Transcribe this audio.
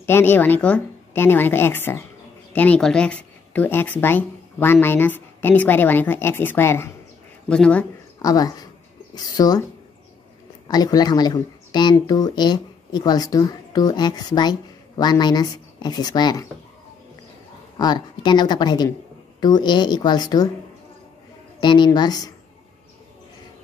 Tan A भनेको x छ, tan A equal to x, 2x by 1 minus tan square A भनेको x square, बुझ्नुभयो? अब so अलिक खुल्ला ठाउँमा लेखौँ, tan 2a equals to 2x by 1 minus x square, or टेनलाई उता पठाइदिउँ, 2a equals to tan inverse।